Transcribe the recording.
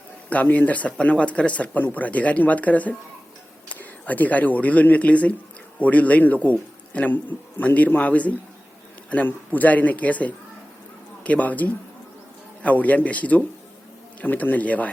ગામની અંદર સરપંચને વાત કરે, સરપંચ ઉપર અધિકારીની વાત કરે છે. અધિકારી હોડી લઈને મોકલે છે. હોડી લઈને લોકો એને મંદિરમાં આવે છે અને પૂજારીને કહે છે કે બાવજી, આ હોડિયામાં બેસી જો, અમે તમને લેવા.